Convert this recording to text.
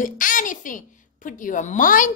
Anything. Put your mind.